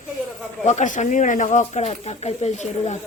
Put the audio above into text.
అక్కడ సన్నీ చూడండి, అక్కడ తక్కలపల్లి చెరువు.